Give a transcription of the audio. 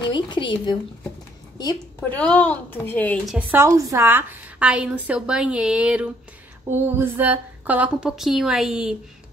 Incrível. E pronto, gente. É só usar aí no seu banheiro. Usa, coloca um pouquinho aí.